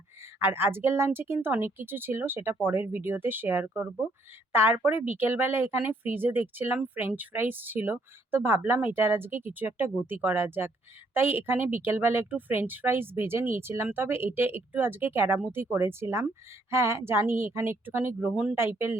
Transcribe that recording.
আর আজকের লাঞ্চে কিন্তু অনেক কিছু ছিল, সেটা পরের ভিডিওতে শেয়ার করব। তারপরে বিকেলবেলা এখানে ফ্রিজে দেখছিলাম ফ্রেঞ্চ ফ্রাইস ছিল, তো ভাবলাম এটার আজকে কিছু একটা গতি করা যাক। তাই এখানে বিকেলবেলা একটু ফ্রেঞ্চ ফ্রাইস ভেজে নিয়েছিলাম, তবে এটা একটু আজকে কেরামতি করেছিলাম। হ্যাঁ জানি এখানে একটুখানি গ্রহণ টাইপের।